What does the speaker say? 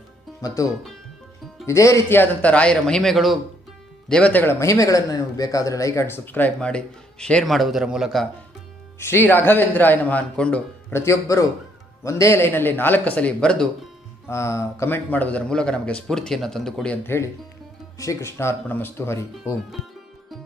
ಮತ್ತು ಇದೇ ರೀತಿಯಾದಂಥ ರಾಯರ ಮಹಿಮೆಗಳು, ದೇವತೆಗಳ ಮಹಿಮೆಗಳನ್ನು ನೀವು ಬೇಕಾದರೆ like and subscribe ಮಾಡಿ, ಶೇರ್ ಮಾಡುವುದರ ಮೂಲಕ ಶ್ರೀ ರಾಘವೇಂದ್ರಾಯ ನಮಃ ಅಂದ್ಕೊಂಡು ಪ್ರತಿಯೊಬ್ಬರೂ ಒಂದೇ ಲೈನಲ್ಲಿ 4 ಸಲ ಬರೆದು ಕಮೆಂಟ್ ಮಾಡುವುದರ ಮೂಲಕ ನಮಗೆ ಸ್ಫೂರ್ತಿಯನ್ನು ತಂದುಕೊಡಿ ಅಂತ ಹೇಳಿ ಶ್ರೀಕೃಷ್ಣಾರ್ಪಣಮಸ್ತು. ಹರಿ ಓಂ.